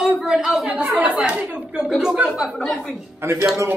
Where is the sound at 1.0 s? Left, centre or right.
Centre.